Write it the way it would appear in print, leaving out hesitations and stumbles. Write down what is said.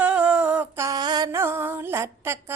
કાનો લટક.